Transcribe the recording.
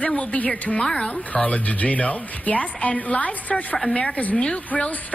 Then we'll be here tomorrow. Carla Gugino. Yes, and live search for America's new grill star.